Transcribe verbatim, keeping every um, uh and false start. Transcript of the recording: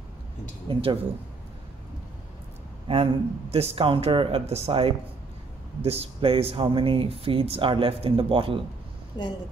Interval. Interval. And this counter at the side displays how many feeds are left in the bottle. Then the